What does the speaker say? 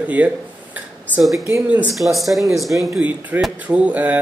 Here. So the Kmeans clustering is going to iterate through.